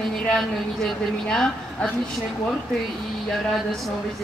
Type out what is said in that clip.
Нереальную неделю для меня, отличные корты, и я рада снова здесь.